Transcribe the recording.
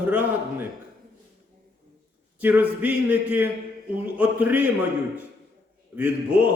Виноградник. Ті розбійники отримають від Бога.